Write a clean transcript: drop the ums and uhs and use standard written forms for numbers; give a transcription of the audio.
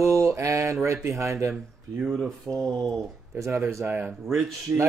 And right behind him. Beautiful. There's another Zion. Richie.